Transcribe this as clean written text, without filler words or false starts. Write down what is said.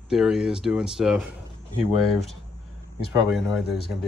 There he is doing stuff. He waved. He's probably annoyed that he's gonna be